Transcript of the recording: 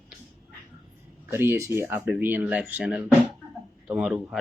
કરીએ છીએ આપણે VN life channel. તમારું.